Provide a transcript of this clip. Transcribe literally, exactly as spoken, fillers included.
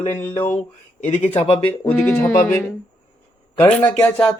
নিলেও এদিকে চাপাবে, ওদিকে ঝাপাবে। করে না ক্যা চাহতে।